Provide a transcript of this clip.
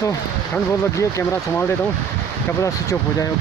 तो ठंड बहुत लगी है, कैमरा संभाल देता हूँ, क्या पता स्विच ऑफ हो जाए।